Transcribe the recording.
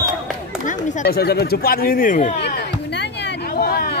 Nah, bisa. Saya cepat ini. Itu gunanya di.